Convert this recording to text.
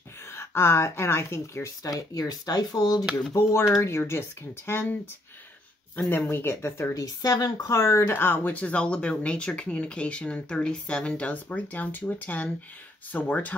And I think you're stifled, you're bored, you're discontent. And then we get the 37 card, which is all about nature communication. And 37 does break down to a 10. So we're